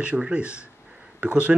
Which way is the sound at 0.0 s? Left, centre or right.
Right.